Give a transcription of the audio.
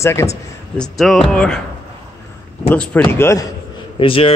Seconds. This door looks pretty good. Here's your